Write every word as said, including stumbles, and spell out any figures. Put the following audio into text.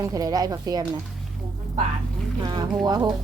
เท่าใดได้ผักเทียมนะ มันปาด ห้าหัวหก